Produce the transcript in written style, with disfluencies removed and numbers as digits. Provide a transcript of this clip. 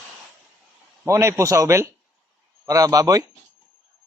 Mao na pusa, Ubel? Para baboy?